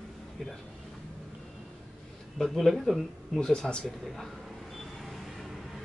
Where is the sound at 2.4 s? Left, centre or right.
Centre.